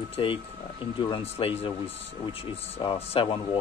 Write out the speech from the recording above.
Take Ndurance laser, which is 7 watt.